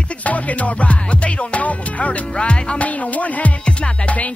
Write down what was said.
Everything's working alright. But they don't know I'm hurting, right? I mean, on one hand, it's not that dangerous.